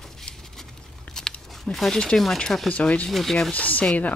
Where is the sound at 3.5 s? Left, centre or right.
Left.